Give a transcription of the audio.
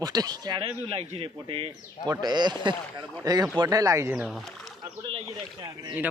ପଟେ। ସିଆଡ଼େ ବି ଲାଗିଛି ରେ ପଟେ। ପଟେ। ଏ ପଟେ ଲାଗିଛି ନା। ଆଉ ଗୋଟେ ଲାଗିଛି ଦେଖ। ଇଟା।